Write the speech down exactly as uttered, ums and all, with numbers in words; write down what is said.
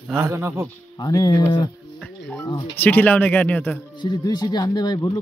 अनि सिटी लाउने गर्ने हो त। सिटी दुई सिटी हान्दै भाइ भुर्लु।